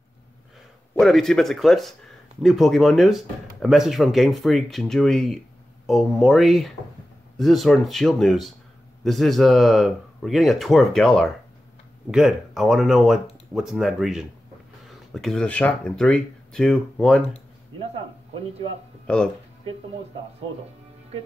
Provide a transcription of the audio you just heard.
What up, YouTube? It's Eclipse. New Pokemon news. A message from Game Freak Shinji Ohmori. This is Sword and Shield news. This is, we're getting a tour of Galar. Good. I want to know what's in that region. Let's give it a shot in 3, 2, 1. 皆さんこんにちは。 Hello. ポケットモンスターソード。ポケッ